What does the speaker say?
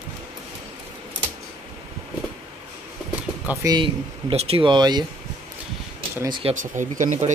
काफ़ी डस्टी हुआ हुआ है ये। चलें इसकी आप सफाई भी करनी पड़ेगी।